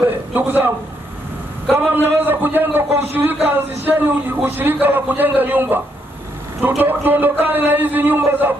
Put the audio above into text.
Ndugu zangu, kama mnaweza kujenga kwa ushirika, anzisheni ushirika wa kujenga nyumba. Tuondokane na hizi nyumba za.